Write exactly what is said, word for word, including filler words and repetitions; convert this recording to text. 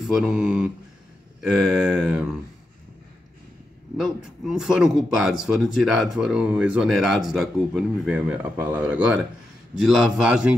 Foram... É, não, não foram culpados, foram tirados, foram exonerados da culpa, não me vem a palavra agora, de lavagem.